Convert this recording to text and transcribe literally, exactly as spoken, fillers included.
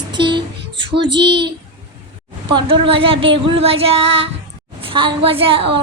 সুজি, পটল ভাজা, বেগুন ভাজা, শাক ভাজা।